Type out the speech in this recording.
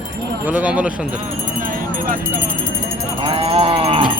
গলো কম্বলও সুন্দর।